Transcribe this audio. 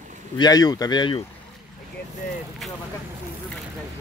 Vi aiuta, vi aiuta.